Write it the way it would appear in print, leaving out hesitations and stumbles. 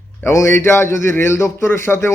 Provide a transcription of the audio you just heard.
এবং এইটা যদি রেল দপ্তরের সাথে।